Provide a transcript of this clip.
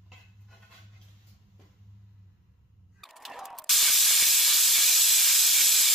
(no speech)